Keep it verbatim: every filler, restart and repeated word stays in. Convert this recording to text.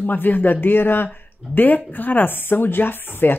Uma verdadeira declaração de afeto.